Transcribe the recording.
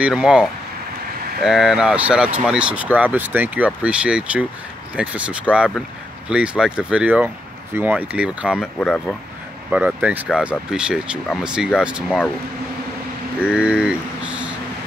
You tomorrow. And shout out to my new subscribers. Thank you. I appreciate you. Thanks for subscribing. Please like the video. If you want, you can leave a comment, whatever. But thanks, guys. I appreciate you. I'm going to see you guys tomorrow. Peace.